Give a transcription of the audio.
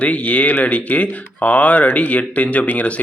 7 அடிக்கு 6 அடி 8 இன்ச்சு அப்படிங்கிற.